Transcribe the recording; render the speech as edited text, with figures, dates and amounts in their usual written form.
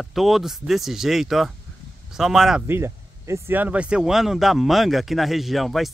Todos desse jeito, ó. Só maravilha. Esse ano vai ser o ano da manga aqui na região. Vai.